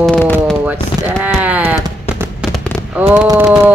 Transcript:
What's that? Oh.